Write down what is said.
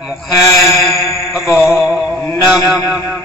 1 2 3 4 5.